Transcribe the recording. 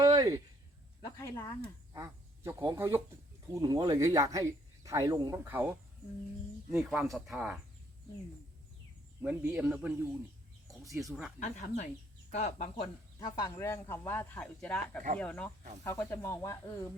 ย แล้วใครล้างอ่ะ อ้าวเจ้าของเขายกทูลหัวเลยเขาอยากให้ถ่ายลงรถเขา อืม นี่ความศรัทธา อืม เหมือน BMW นี่ของเสียสุระนี่ อันถามหน่อย ก็บางคนถ้าฟังเรื่องคำว่าถ่ายอุจจาระกับ ครับ เยี่ยวเนาะ ครับ เขาก็จะมองว่าเออ